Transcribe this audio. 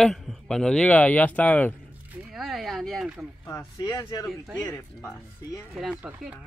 Cuando diga ya está. Sí, ahora ya vieron como. Paciencia lo que quiere, paciencia. Serán poquito.